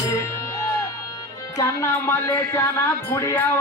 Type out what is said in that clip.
ಚೆನ್ನ ಮಲ್ಲೇಶನ ಗುಡಿಯ.